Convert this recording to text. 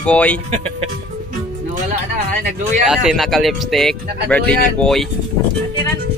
Boy. Nawala na. Ay, nagduyan na. Kasi naka-lipstick. Birthday ni Boy.